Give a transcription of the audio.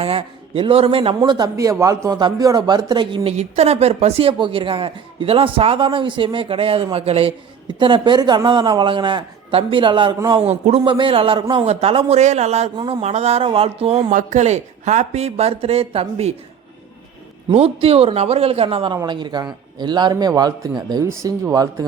எல்லோருமே நம்மளும் தம்பியை வாழ்த்துவோம். தம்பியோட பர்த்டேக்கு இன்னைக்கு இத்தனை பேர் பசியை போக்கியிருக்காங்க. இதெல்லாம் சாதாரண விஷயமே கிடையாது மக்களே. இத்தனை பேருக்கு அன்னதானம் வழங்கின தம்பி நல்லா இருக்கணும், அவங்க குடும்பமே நல்லா இருக்கணும், அவங்க தலைமுறையே நல்லா இருக்கணும்னு மனதார வாழ்த்துவோம் மக்களே. ஹாப்பி பர்த்டே தம்பி. 101 நபர்களுக்கு அன்னதானம் வழங்கியிருக்காங்க. எல்லாருமே வாழ்த்துங்க, தயவு செஞ்சு வாழ்த்துங்க.